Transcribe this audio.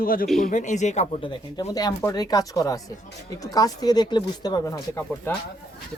যোগাযোগ করবেন। এই যে কাপড়টা দেখেন, এটার মধ্যে এমব্রয়ডারি কাজ করা আছে। একটু কাছ থেকে দেখলে বুঝতে পারবেন হয়তো কাপড়টা।